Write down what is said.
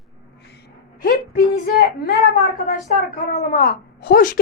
Hepinize merhaba arkadaşlar, kanalıma hoş.